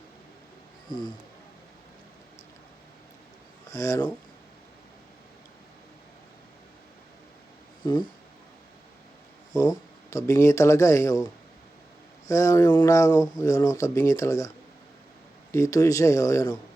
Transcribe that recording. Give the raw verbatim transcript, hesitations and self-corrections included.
Hmm. Ayan oh. Hmm? Oh, tabingi talaga eh, oh. Ayan yung nang, oh, ayan oh, tabingi talaga. Dito siya eh, oh, ayan oh.